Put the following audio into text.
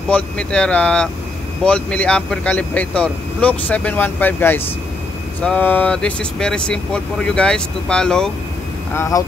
Voltmeter, volt milliampere calibrator, Fluke 715 guys. So this is very simple for you guys to follow how.